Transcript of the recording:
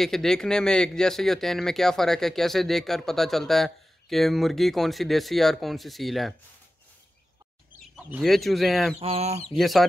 देखने में एक जैसे ही होते हैं, इनमें क्या फ़र्क है, कैसे देखकर पता चलता है कि मुर्गी कौन सी देसी है और कौन सी असील है। ये चूज़े हैं। हाँ। ये सारे।